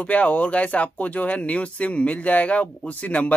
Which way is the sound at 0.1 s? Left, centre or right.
Left.